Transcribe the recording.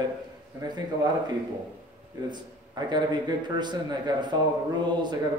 And I think a lot of people, it's, I got to be a good person, I got to follow the rules, I got to